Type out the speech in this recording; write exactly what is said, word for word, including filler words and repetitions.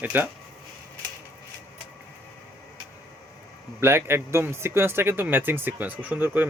এটা ব্ল্যাক একদম সিকোয়েন্সটা কিন্তু ম্যাচিং সিকোয়েন্স, খুব সুন্দর করে।